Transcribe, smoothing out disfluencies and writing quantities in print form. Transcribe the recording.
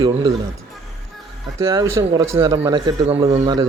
ഉണ്ട് ഇതിനകത്ത്. അത്യാവശ്യം കുറച്ച് നേരം മെനക്കെട്ട് നമ്മൾ നിന്നാലേ.